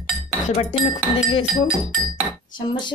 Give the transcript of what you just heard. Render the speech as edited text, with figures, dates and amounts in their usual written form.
खलबट्टे में खून देंगे इसको चम्मच।